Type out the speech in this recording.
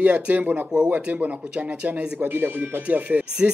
Tembo na kuwaua tembo na kuchana chana hizi kwa ajili ya kujipatia fedha. Sisi.